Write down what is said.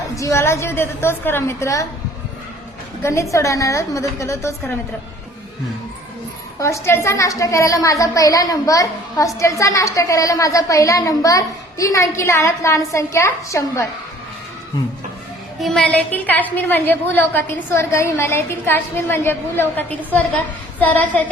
जीवाला जीव देतो तोच खरा मित्र. गणित सोडवण्यास मदत करतो तोच खरा मित्र. हॉस्टेलचा नाश्ता करायला माझा पहिला नंबर. हॉस्टेलचा नाश्ता करायला माझा पहिला नंबर. तीन अंकी लहानात लहान संख्या 100. हिमालयातील काश्मीर म्हणजे भूलोकातील स्वर्ग. हिमालयातील काश्मीर म्हणजे भूलोकातील स्वर्ग. सर्वांच्या.